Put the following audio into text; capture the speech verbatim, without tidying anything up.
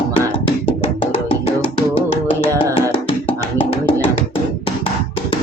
আমার বন্ধু রইল কই আর আমি রইলাম।